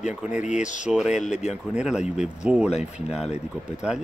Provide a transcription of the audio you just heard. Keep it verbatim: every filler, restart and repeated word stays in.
Bianconeri e sorelle bianconere, la Juve vola in finale di Coppa Italia.